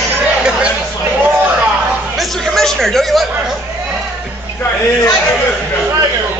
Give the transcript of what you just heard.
Mr. Commissioner, don't you like?